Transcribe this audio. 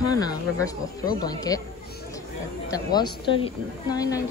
Hana reversible throw blanket. That was $39.99.